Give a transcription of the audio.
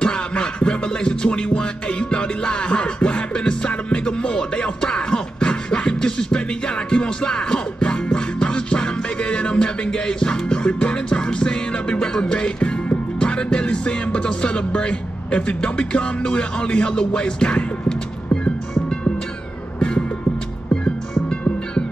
Pride Month, Revelation 21, hey, you thought he lied, huh? What happened to Sodom and Gomorrah? They all fried, huh? I keep disrespecting y'all like he won't slide, huh? I'm just trying to make it in them heaven gates. Repent and turn from sin, I'll be reprobate. Pride of deadly sin, but y'all celebrate. If you don't become new, then only hell awaits. Gang.